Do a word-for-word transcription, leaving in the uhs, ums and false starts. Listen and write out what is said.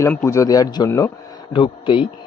পুজো দেওয়ার জন্য ঢুকতেই।